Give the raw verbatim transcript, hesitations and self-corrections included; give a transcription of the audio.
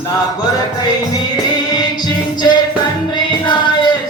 నా కొరకై నిరీక్షించే తండ్రి నా.